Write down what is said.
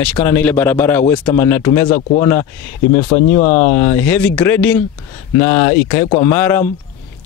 Shikana na ile barabara ya Westerman, na tumeweza kuona imefanyiwa heavy grading na ikawekwa maram.